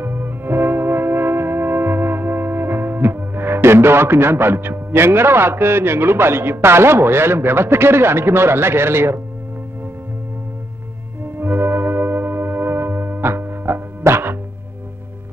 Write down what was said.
എന്റെ വാക്ക് ഞാൻ പാലിച്ചു. ഞങ്ങളുടെ വാക്ക് ഞങ്ങളും പാലിക്കും. തല പോയാലും വ്യവസ്ഥക്കേട് കാണിക്കുന്നവരല്ല കേരളീയർ.